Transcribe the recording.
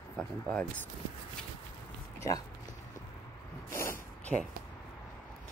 Fucking bugs. Yeah. Okay.